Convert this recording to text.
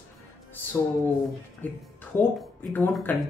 So I hope it won't continue.